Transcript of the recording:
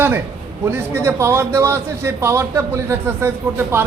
পুলিশকে যে পাওয়ার দেওয়া আছে সেই পাওয়ারটা পুলিশ এক্সারসাইজ করতে পারে।